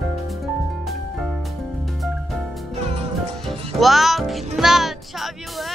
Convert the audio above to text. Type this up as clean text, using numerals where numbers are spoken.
वाह, कितना अच्छा व्यू है।